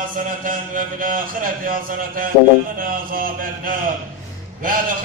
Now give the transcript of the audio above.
Haseneten ve fil ahireti haseneten ve qina azaben nar. Ve.